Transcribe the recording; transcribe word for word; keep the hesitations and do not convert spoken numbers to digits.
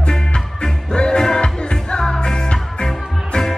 Where is lost.